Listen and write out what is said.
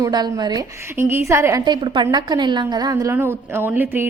చూడాలి మరి. ఇంక ఈసారి అంటే ఇప్పుడు పండక్కని వెళ్ళాం కదా, అందులోనూ ఓన్లీ 3